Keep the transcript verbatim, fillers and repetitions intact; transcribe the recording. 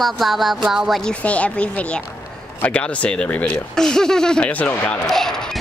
Blah, blah, blah, blah, what you say every video. I gotta say it every video. I guess I don't gotta.